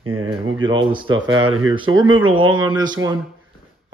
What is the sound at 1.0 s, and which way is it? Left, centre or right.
Speech, right.